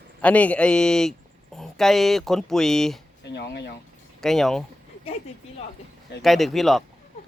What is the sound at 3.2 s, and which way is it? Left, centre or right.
Speech, left.